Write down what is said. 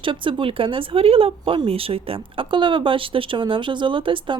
Щоб цибулька не згоріла, помішуйте. А коли ви бачите, що вона вже золотиста,